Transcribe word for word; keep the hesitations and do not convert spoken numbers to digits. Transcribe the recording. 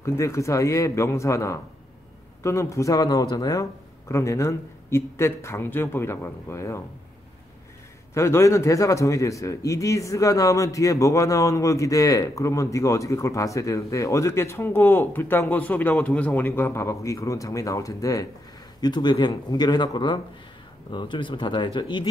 근데 그 사이에 명사나 또는 부사가 나오잖아요. 그럼 얘는 it that 강조용법이라고 하는 거예요. 자, 너희는 대사가 정해져 있어요. It is가 나오면 뒤에 뭐가 나오는 걸 기대해. 그러면 네가 어저께 그걸 봤어야 되는데 어저께 청고 불당고 수업이라고 동영상 올린 거 한번 봐봐. 거기 그런 장면이 나올 텐데 유튜브에 그냥 공개를 해놨거든. 어, 좀 있으면 닫아야죠. It.